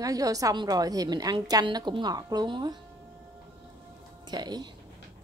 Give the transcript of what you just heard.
Nó vô xong rồi thì mình ăn chanh nó cũng ngọt luôn á. Ok.